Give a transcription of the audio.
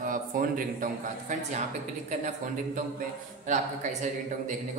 Phone ringtone का। तो friends यहाँ पे क्लिक करना है फ़ोन रिंगटोन पे और आपको कैसा रिंगटोन देखने को।